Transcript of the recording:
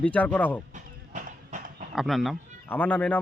বিচার করা হোক। আপনার নাম? আমার নাম এনাম।